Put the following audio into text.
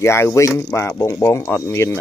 យ៉ាវវិញបាទបងបងអត់មាន។